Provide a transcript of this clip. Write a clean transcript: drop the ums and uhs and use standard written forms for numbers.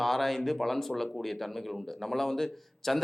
ஆராய்ந்து பலன் சொல்லக்கூடிய தன்மைகள் உண்டு. நம்மளாம் வந்து சந்திர